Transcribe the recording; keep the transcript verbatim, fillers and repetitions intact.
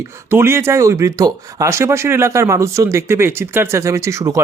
তলিয়ে যায় ওই বৃদ্ধ। আশেপাশের এলাকার মানুষজন দেখতে পেয়ে চিৎকার চেঁচামেচি শুরু করে।